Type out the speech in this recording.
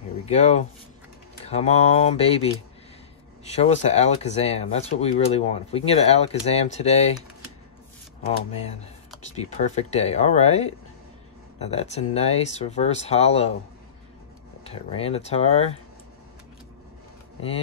Here we go. Come on, baby. Show us an Alakazam. That's what we really want. If we can get an Alakazam today, oh man, just be a perfect day. All right. Now that's a nice reverse holo. Tyranitar.